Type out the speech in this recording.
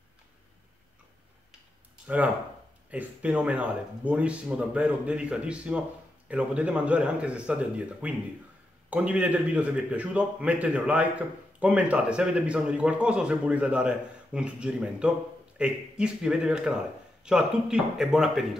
Raga, è fenomenale, buonissimo davvero, delicatissimo, e lo potete mangiare anche se state a dieta. Quindi condividete il video se vi è piaciuto, mettete un like, commentate se avete bisogno di qualcosa o se volete dare un suggerimento e iscrivetevi al canale. Ciao a tutti e buon appetito!